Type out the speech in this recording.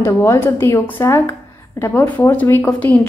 The walls of the yolk sac at about 4th week of the